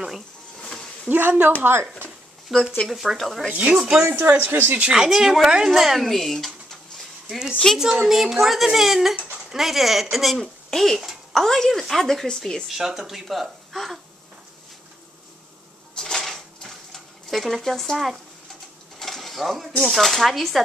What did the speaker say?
You have no heart. Look, David burnt all the Rice Krispies. You burnt the Rice Krispie treats. I didn't burn them. Me. He told me pour them in, and I did. And then, hey, all I did was add the Krispies. Shut the bleep up. They're gonna feel sad. You gonna feel sad? You said.